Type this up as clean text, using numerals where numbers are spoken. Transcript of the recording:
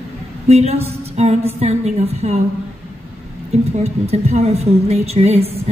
We lost our understanding of how important and powerful nature is.